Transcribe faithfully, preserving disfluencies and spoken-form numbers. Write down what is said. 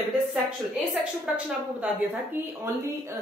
बेटे sexual, asexual production आपको बता दिया था कि ओनली।